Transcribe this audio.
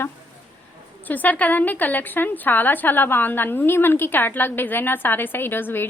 చూసారు కదండి, కలెక్షన్ చాలా చాలా బాగుంది. అన్నీ మనకి క్యాటలాగ్ డిజైనర్ సారీస్ ఈరోజు.